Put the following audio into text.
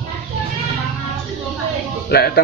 Lek.